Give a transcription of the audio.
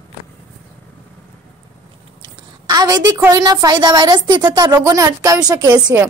આ વૈદિક હોળીના ફાયદા વાયરસથી થતા રોગોને અટકાવી શકે છે.